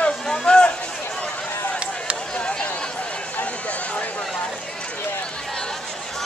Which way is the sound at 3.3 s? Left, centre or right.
Left.